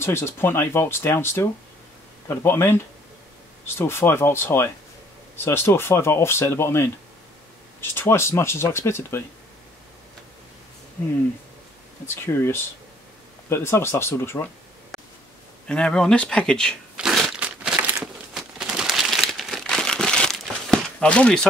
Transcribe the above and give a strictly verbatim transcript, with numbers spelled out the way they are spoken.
Two, so it's point eight volts down still. Go to the bottom end, still five volts high. So it's still a five volt offset at the bottom end, which is twice as much as I expect it to be. Hmm, that's curious. But this other stuff still looks right. And now we're on this package. I'd normally say